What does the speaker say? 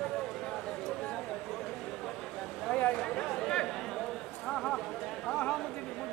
हाँ हाँ हाँ।